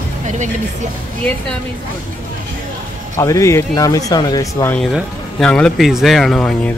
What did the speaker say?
അവർ ഭയങ്കര ബിസിയാണ്. അവർ വിയറ്റ്നാമീസ് ആണ് ഗൈസ് വാങ്ങിയത്, ഞങ്ങൾ പിസ്സയാണ് വാങ്ങിയത്.